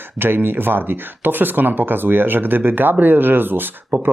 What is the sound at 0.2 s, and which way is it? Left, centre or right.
Speech, right.